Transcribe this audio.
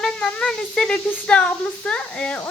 Anneannesi ve pisi de ablası.